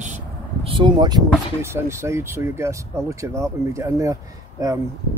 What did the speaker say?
So much more space inside, so you'll get a look at that when we get in there.